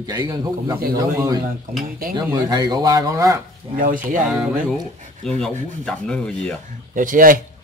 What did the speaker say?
Chạy ngân khúc gặp dấu 10. Dấu 10 thầy cậu ba con đó. Vô sĩ ai mấy ngủ vô nhậu uống chậm nữa rồi gì à. Vô sĩ ơi.